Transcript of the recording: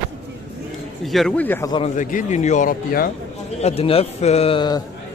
Gar wid iḥeḍren dagi, l'Union européenne, ad naf.